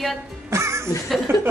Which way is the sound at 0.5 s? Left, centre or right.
Right.